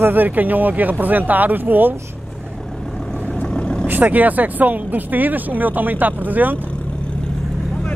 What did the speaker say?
A Canhão aqui a representar os bolos. Isto aqui é a secção dos tiros, o meu também está presente.